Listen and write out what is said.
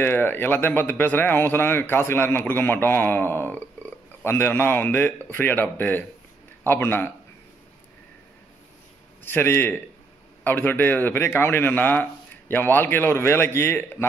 எல்லாத்தையும் பார்த்து பேசுகிறேன். அவங்க சொன்னாங்க, காசுக்கெல்லாம் நான் கொடுக்க மாட்டோம், வந்து என்ன வந்து ஃப்ரீ அடாப்ட்டு அப்படின்னாங்க. சரி அப்படி சொல்லிட்டு பெரிய காமெடி என்னென்னா, என் வாழ்க்கையில் ஒரு வேலைக்கு நான்